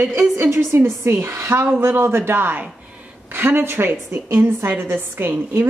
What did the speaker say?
It is interesting to see how little the dye penetrates the inside of this skein, even